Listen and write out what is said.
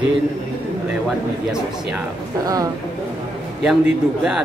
Lewat media sosial. Yang diduga.